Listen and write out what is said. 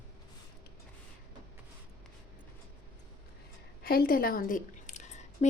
Health ఎలా ఉంది? మీ